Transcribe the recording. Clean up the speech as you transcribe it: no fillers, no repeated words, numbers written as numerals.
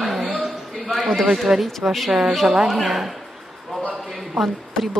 Удовлетворить ваше желание, он прибыл.